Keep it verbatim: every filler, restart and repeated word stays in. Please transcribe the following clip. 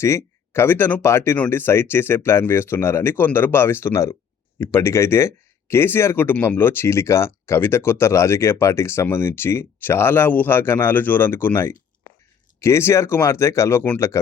కవితను పార్టీ నుండి సైడ్ చేసే ప్లాన్ వేస్తున్నారని కొందరు భావిస్తున్నారు. ఇప్పటికైతే కేసీఆర్ కుటుంబంలో చీలిక, కవిత కొత్త రాజకీయ పార్టీకి సంబంధించి చాలా ఊహాగానాలు జోరందుకున్నాయి. కేసీఆర్ కుమార్తె కల్వకుంట్ల.